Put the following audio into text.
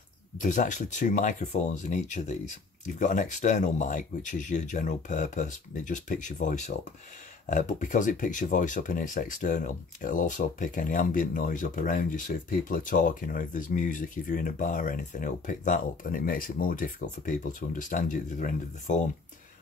There's actually two microphones in each of these. You've got an external mic, which is your general purpose. It just picks your voice up. But because it picks your voice up and it's external, it'll also pick any ambient noise up around you. So if people are talking or if there's music, if you're in a bar or anything, it'll pick that up, and it makes it more difficult for people to understand you at the other end of the phone.